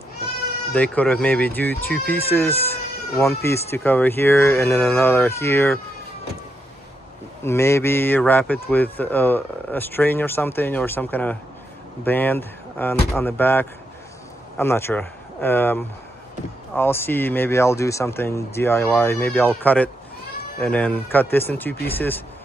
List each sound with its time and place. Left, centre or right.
0.7 s speech: centre
7.4 s speech: centre